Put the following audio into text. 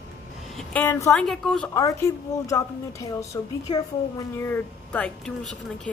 And flying geckos are capable of dropping their tails, so be careful when you're like doing stuff in the cage.